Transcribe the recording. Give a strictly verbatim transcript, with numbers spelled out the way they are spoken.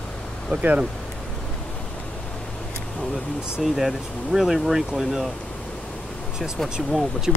Look at them. I don't know if you can see that. It's really wrinkling up. Just what you want, but you